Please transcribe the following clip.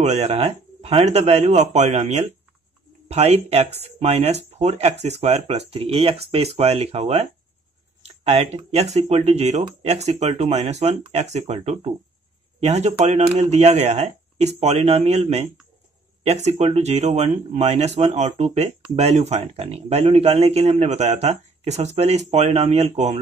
बोला जा रहा है find the value of polynomial 5x minus 4x square plus 3, ये x पे स्क्वायर लिखा हुआ है, at x equal to 0, x equal to -1, x equal to 2। यहाँ जो पॉलिनॉमियल दिया गया है इस पॉलिनॉमियल में x equal to 0, 1, -1 और 2 पे वैल्यू फाइंड करनी है। वैल्यू निकालने के लिए हमने बताया था कि सबसे पहले इस पॉलिनॉमियल को हम